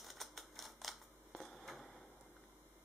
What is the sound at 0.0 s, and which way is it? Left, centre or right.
Typewriter, centre.